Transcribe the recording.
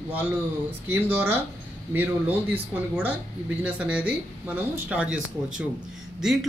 వాళ్ళు స్కీమ్ ద్వారా మీరు లోన్ తీసుకొని కూడా ఈ బిజినెస్ అనేది మనము స్టార్ట్ చేసుకోవచ్చు. దీంట్లో.